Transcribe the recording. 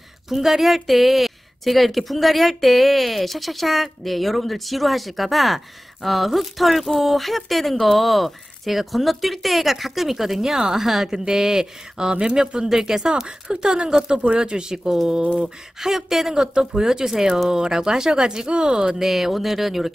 분갈이 할 때 제가 이렇게 분갈이 할 때 샥샥샥, 네, 여러분들 지루하실까봐 흙 털고 하엽대는 거 제가 건너뛸 때가 가끔 있거든요. 근데 몇몇 분들께서 흙 터는 것도 보여주시고 하엽대는 것도 보여주세요 라고 하셔가지고, 네, 오늘은 요렇게.